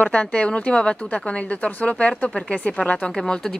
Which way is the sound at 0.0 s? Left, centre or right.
Left.